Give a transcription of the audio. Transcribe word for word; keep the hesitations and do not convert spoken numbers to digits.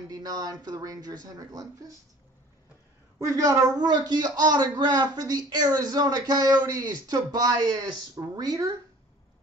ninety-nine for the Rangers, Henrik Lundqvist. We've got a rookie autograph for the Arizona Coyotes, Tobias Rieder.